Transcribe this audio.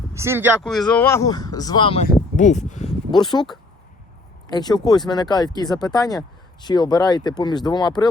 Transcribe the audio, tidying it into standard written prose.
Всім дякую за увагу. З вами був Борсук. Якщо в когось виникають такі запитання, чи обираєте поміж двома приладами,